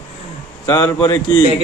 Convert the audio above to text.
তারপরে কি?